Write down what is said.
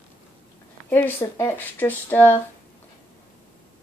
Here's some extra stuff.